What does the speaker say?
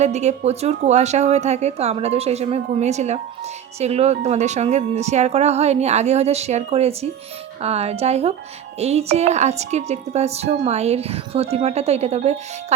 দিকে প্রচুর কুয়াশা হয়ে থাকে, তো আমরা তো সেই সময় ঘুমিয়েছিলাম, সেগুলো তোমাদের সঙ্গে শেয়ার করা হয়নি, আগে হয়তো শেয়ার করেছি। আর যাই হোক, এই যে আজকের দেখতে পাচ্ছ মায়ের প্রতিমাটা, তো এটা তবে।